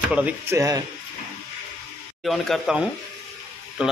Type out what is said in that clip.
थोड़ा रिक्स है, ऑन करता हूँ। थोड़ा।